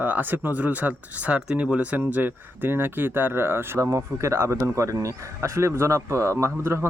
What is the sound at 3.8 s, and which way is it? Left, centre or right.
Speech, right.